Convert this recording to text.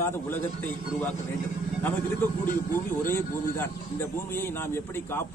உலகத்தை உருவாக்க வேண்டும். நமக்கு இருக்கக்கூடிய பூமி ஒரே பூமி தான். இந்த பூமியை நாம் எப்படி காப்ப